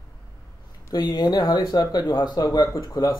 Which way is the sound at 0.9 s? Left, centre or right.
Left.